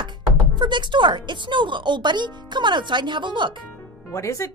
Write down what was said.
From next door. It snowed, old buddy. Come on outside and have a look. What is it,